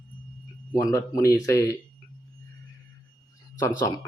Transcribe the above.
ม้วนรถมื้อนี้ใส่ ช้อนส้อม